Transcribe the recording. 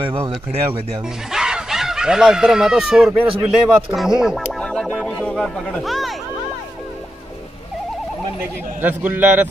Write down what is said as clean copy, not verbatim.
मैं खड़े होकर देंगे। यार इधर मैं तो 100 रुपये रसगुल्ले की बात करूँ हूँ। दे भी 100 का पकड़। रसगुल्ला।